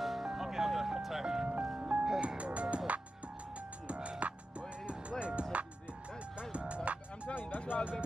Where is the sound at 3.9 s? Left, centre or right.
Right.